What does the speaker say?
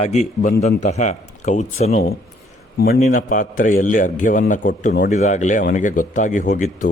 ಆಗಿ ಬಂದಂತಹ ಕೌತ್ಸನು ಮಣ್ಣಿನ ಪಾತ್ರೆಯಲ್ಲಿ ಅರ್ಘ್ಯವನ್ನು ಕೊಟ್ಟು ನೋಡಿದಾಗಲೇ ಅವನಿಗೆ ಗೊತ್ತಾಗಿ ಹೋಗಿತ್ತು.